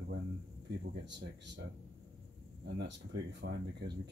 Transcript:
When people get sick, so, and that's completely fine because we